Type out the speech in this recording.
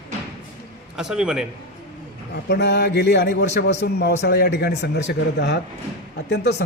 असं मी म्हणेन. आपण गेली अनेक वर्षापासून मावसाळा या ठिकाणी संघर्ष करत आहात. अत्यंत.